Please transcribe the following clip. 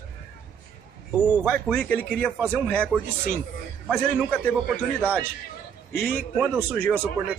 O Vai Cuíca, ele queria fazer um recorde sim, mas ele nunca teve oportunidade. E quando surgiu essa